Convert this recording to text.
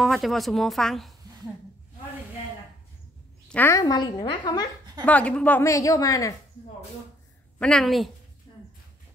เขาจะบอกสุโมฟัง มาหลินนะมาเข้ามาบอกแม่โยมาน่ะ บอกอยู่ มานั่งนี่